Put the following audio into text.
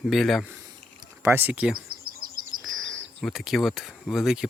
Біля пасіки отакі от великі.